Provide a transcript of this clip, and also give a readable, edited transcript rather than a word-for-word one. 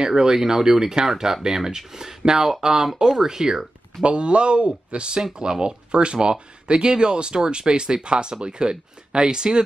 really, you know, do any countertop damage. Now, over here, below the sink level, first of all, they gave you all the storage space they possibly could. Now, you see that